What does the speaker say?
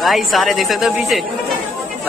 भाई सारे देख सकते हो पीछे।